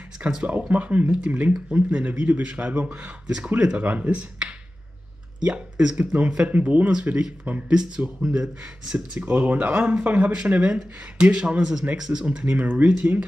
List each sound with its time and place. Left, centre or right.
0.2 s speech: centre